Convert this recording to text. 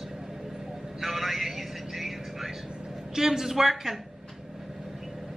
No, not yet. You said James might. James is working.